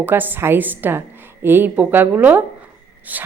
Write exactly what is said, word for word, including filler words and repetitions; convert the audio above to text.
পোকার সাইজটা, এই পোকাগুলো।